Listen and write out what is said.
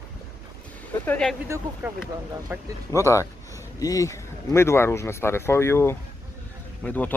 To jak widokówka wygląda faktycznie. No tak. I mydła różne stare. For You. Mydło.